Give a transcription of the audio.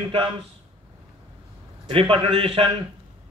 Symptoms, repertorization.